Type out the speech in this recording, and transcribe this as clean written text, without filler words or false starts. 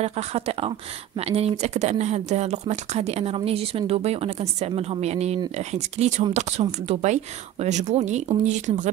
بطريقة خاطئه، مع انني متأكدة ان هاد لقمة القاضي أنا راه ملي جيت من دبي وأنا كنستعملهم، يعني حيت كليتهم دقتهم في دبي وعجبوني، ومني جيت المغرب.